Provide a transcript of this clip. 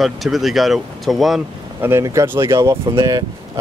I typically go to 1 and then gradually go off from there.